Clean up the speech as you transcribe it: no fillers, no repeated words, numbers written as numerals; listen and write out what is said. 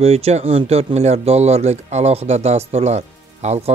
Bo'yicha 14 milliard dollarlik alohida dasturlar. Xalqaro.